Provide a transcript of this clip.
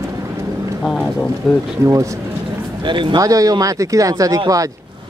3, 5, 8. Nagyon jó, Máté, 9. vagy.